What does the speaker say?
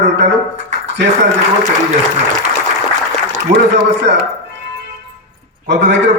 ఉంటాను, చేస్తానని చెప్పి కూడా తెలియజేస్తున్నాను. మూడో సమస్య, కొంత దగ్గర.